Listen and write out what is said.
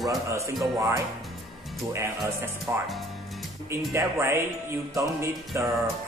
Run a single wire to an access point. In that way, you don't need the